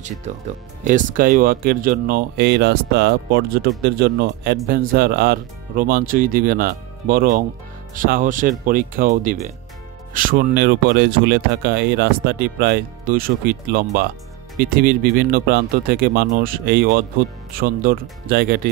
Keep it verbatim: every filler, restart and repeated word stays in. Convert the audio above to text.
পরিচিত। স্কাই ওয়াকের জন্য এই রাস্তা পর্যটকদের জন্য অ্যাডভেঞ্চার আর রোমাঞ্চই দিবে না, বরং সাহসের পরীক্ষাও দিবে। শূন্যের উপরে ঝুলে থাকা এই রাস্তাটি প্রায় দুইশো ফিট লম্বা। পৃথিবীর বিভিন্ন প্রান্ত থেকে মানুষ এই অদ্ভুত সুন্দর জায়গাটি।